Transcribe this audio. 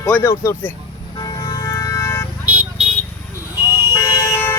ওই যে উঠছে উঠছে।